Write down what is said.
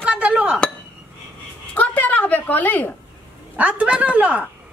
कर देलो। कते रहबे कहली? अतबे रहलो।